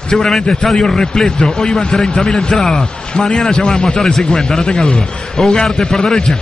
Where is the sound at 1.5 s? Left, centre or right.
Centre.